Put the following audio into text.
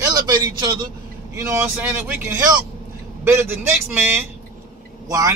Elevate each other, you know what I'm saying? And we can help better the next man. Why